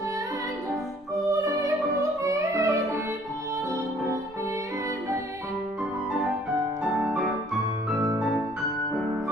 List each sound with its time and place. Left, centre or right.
1.1 s music: right
7.1 s music: centre